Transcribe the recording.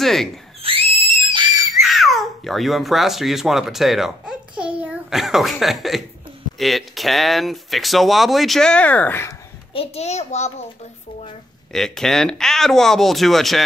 Are you impressed or you just want a potato? Potato. Okay. It can fix a wobbly chair. It didn't wobble before. It can add wobble to a chair.